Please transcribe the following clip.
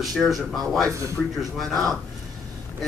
Stairs with my wife, and the preachers went out.